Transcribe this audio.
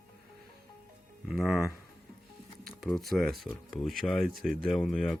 На процесор. Получається, йде воно як.